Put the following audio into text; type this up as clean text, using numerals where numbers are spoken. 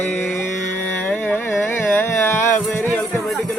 പെരികൾക്ക് Vettikkal.